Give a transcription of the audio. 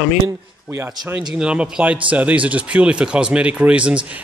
Come in. We are changing the number plates. These are just purely for cosmetic reasons.